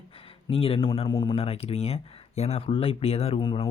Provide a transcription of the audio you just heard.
நீங்கள் 2 மணி நேரம் 3 மணி நேரம் ஆக்கிடுவீங்க. ஏன்னா ஃபுல்லாக இப்படியே தான் இருக்கும்.